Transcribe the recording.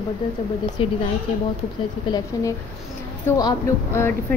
ज़बरदस्त ज़बरदस्त से डिज़ाइन है, बहुत खूबसूरत सी कलेक्शन है। तो आप लोग डिफरेंट।